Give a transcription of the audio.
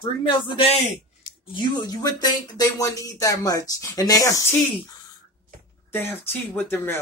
3 meals a day. You would think they wouldn't eat that much. And they have tea. They have tea with their meal.